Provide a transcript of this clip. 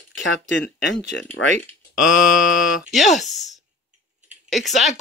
Captain N. Gin, right? Yes! Exactly.